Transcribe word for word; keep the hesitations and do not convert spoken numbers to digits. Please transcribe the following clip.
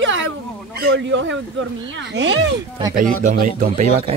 Dolió, se dormía. ¿Eh? Don Pey, don, don Pey va a caer.